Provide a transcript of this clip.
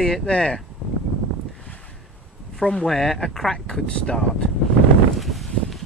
See it there, from where a crack could start.